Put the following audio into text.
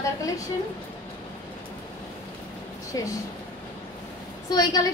Collection শেষ। So এই।